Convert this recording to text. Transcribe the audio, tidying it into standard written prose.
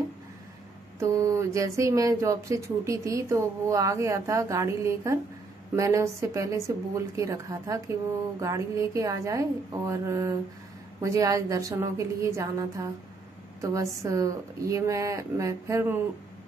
तो जैसे ही मैं जॉब से छूटी थी तो वो आ गया था गाड़ी लेकर। मैंने उससे पहले से बोल के रखा था कि वो गाड़ी लेके आ जाए और मुझे आज दर्शनों के लिए जाना था। तो बस ये मैं फिर।